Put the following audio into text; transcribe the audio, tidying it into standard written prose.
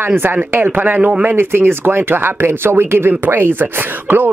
Hands and help, and I know many things is going to happen. So we give him praise. Glory.